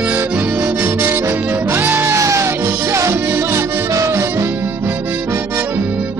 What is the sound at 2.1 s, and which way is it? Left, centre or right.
Music, right.